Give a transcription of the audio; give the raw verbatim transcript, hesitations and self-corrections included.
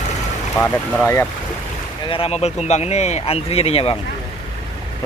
Padat merayap. Gara-gara mobil tumbang ini antri jadinya, Bang.